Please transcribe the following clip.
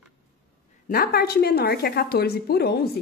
Na parte menor, que é 14 por 11,